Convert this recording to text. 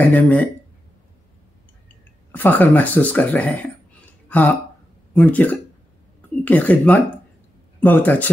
कहने में फ़ख्र महसूस कर रहे हैं। हाँ, उनकी खिदमत बहुत अच्छे।